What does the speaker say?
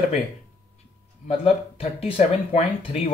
पे, मतलब 37.31।